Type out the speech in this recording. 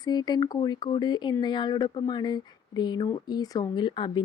ഏട്ടൻ കോഴിക്കോട് എന്നയാളോടൊപ്പമാണ് രേണു ഈ സോങ്ങിൽ.